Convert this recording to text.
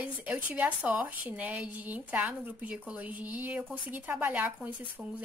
Eu tive a sorte, né, de entrar no grupo de ecologia e eu consegui trabalhar com esses fungos.